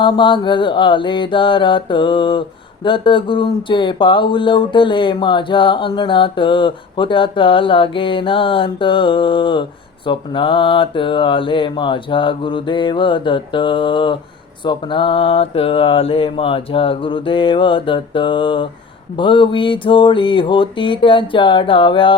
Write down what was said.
मागत आले दारात. दत्तगुरूंचे पाऊल उठले माझ्या अंगणात, होत्याचा लागेना अंत. स्वप्नात आले माझ्या गुरुदेव दत्त, स्वप्नात आले माझ्या गुरुदेव दत्त. भगवी झोळी होती त्यांच्या डाव्या.